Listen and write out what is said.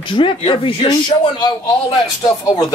Drip everything. You're showing all that stuff over